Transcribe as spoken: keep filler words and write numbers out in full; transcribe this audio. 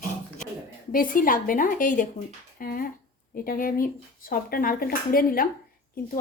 বেশি লাগবে না। এই দেখুন, হ্যাঁ, এটাকে আমি সবটা নারকেলটা কুড়ে নিলাম, কিন্তু।